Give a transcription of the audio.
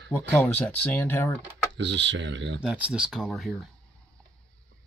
What color is that? Sand, Howard? This is sand, yeah. That's this color here.